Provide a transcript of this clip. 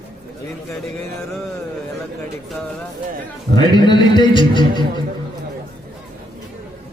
Green ಕಾರ್ಡಿಗೆ 500, ಎಲ್ಲ ಕಾರ್ಡಿಗೆ 1000. ರೈಡಿಂಗ್ನಲ್ಲಿ ತೇಜು.